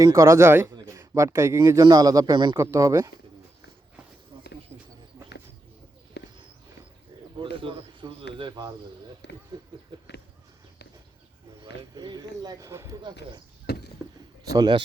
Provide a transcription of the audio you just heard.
করা যায়, বাট কাইকিংয়ের জন্য আলাদা পেমেন্ট করতে হবে। চলে।